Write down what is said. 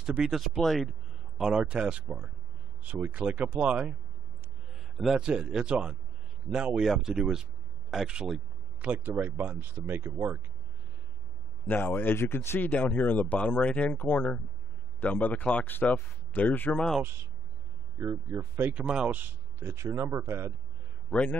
To be displayed on our taskbar. So we click apply, and that's it. It's on. Now what we have to do is actually click the right buttons to make it work. Now, as you can see down here in the bottom right hand corner, down by the clock stuff, there's your mouse, your fake mouse. It's your number pad. Right now,